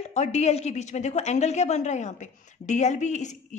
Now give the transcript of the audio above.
और DL के बीच में देखो एंगल क्या बन रहा है यहाँ पे, DL भी इस।